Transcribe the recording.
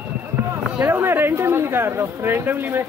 चलो मैं रेंडमली कर रहा हूँ, रेंडमली मैं।